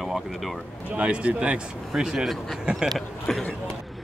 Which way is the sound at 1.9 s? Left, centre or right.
Centre.